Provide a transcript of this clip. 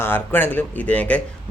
ആർക്ക് വേണമെങ്കിലും ഇതിനൊക്കെ.